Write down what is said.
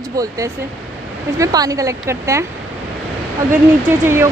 बोलते हैं इसे। इसमें पानी कलेक्ट करते हैं। अगर नीचे चाहिए।